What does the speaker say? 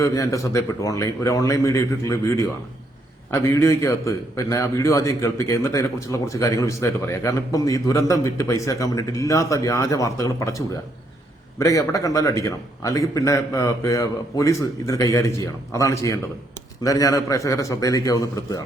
ഞാൻ എന്റെ ശ്രദ്ധയിൽപ്പെട്ടു. ഒരു ഓൺലൈൻ മീഡിയ ഇട്ടിട്ടുള്ള വീഡിയോ ആണ്. ആ വീഡിയോയ്ക്കകത്ത് പിന്നെ ആ വീഡിയോ ആദ്യം കേൾപ്പിക്കുക, എന്നിട്ട് അതിനെക്കുറിച്ചുള്ള കുറച്ച് കാര്യങ്ങൾ വിശദമായിട്ട് പറയാം. കാരണം ഇപ്പം ഈ ദുരന്തം വിറ്റ് പൈസയാക്കാൻ വേണ്ടിയിട്ട് ഇല്ലാത്ത വ്യാജ വാർത്തകൾ പടച്ചുവിടുക. ഇവരെ എവിടെ കണ്ടാലും അടിക്കണം, അല്ലെങ്കിൽ പിന്നെ പോലീസ് ഇതിന് കൈകാര്യം ചെയ്യണം. അതാണ് ചെയ്യേണ്ടത്. എന്തായാലും ഞാൻ പ്രേക്ഷകരുടെ ശ്രദ്ധയിലേക്ക് ഒന്ന് പെടുത്തുകയാണ്.